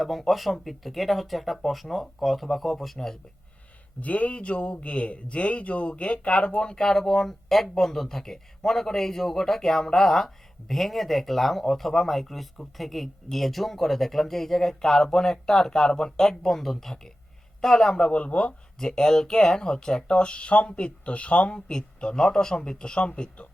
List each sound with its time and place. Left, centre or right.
0.0 s speech: centre
4.0 s speech: left
18.8 s speech: centre